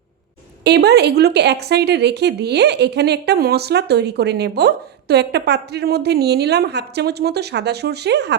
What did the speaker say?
এবার এগুলোকে এক সাইডে রেখে দিয়ে এখানে একটা মশলা তৈরি করে নেব। তো একটা পাত্রের মধ্যে নিয়ে নিলাম হাফ চামচ মতো সাদা সর্ষে, হাফ